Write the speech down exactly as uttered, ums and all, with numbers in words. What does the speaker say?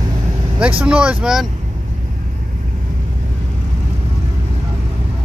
Make some noise, man.